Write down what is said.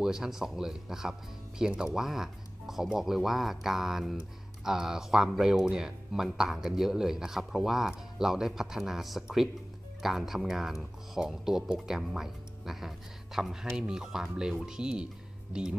เวอร์ชัน2 เลยนะครับ เพียงแต่ว่าขอบอกเลยว่าการ ความเร็วเนี่ยมันต่างกันเยอะเลยนะครับ เพราะว่าเราได้พัฒนาสคริปต์การทำงานของตัวโปรแกรมใหม่นะฮะทำให้มีความเร็วที่ดี